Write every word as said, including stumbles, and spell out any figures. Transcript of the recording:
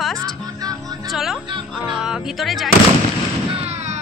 First চলো ভিতরে যাই।